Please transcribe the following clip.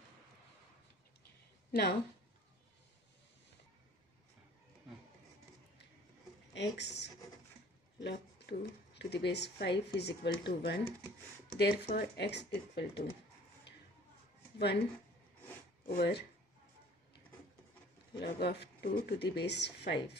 Now x log 2 to the base 5 is equal to 1. Therefore x equal to 1 over log of 2 to the base 5.